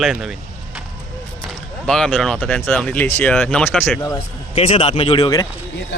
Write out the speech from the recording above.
नवीन बघा मित्रांनो, आता त्यांचं दावणीतली. नमस्कार सेठ. नमस्कार. कैसे दात में जोडी वगैरे?